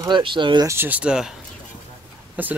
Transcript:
Hutch, though, that's just that's an